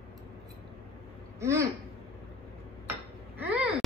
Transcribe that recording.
Mmm. Mmm.